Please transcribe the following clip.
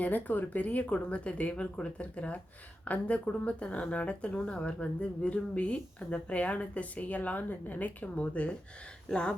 எனக்கு ஒரு பெரிய குடும்பத்தை தேவன் கொடுத்துருக்கிறார். அந்த குடும்பத்தை நான் நடத்தணும்னு அவர் வந்து விரும்பி அந்த பிரயாணத்தை செய்யலான்னு நினைக்கும் போது.